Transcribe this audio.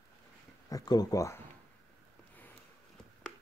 Eccolo qua.